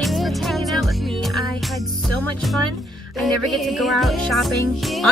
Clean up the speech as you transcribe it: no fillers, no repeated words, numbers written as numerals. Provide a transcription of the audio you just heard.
Thanks for hanging out with me. I had so much fun. I never get to go out shopping.